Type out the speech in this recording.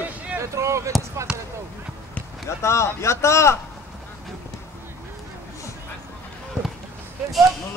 Petru, vezi spatele tău. Iata, iata!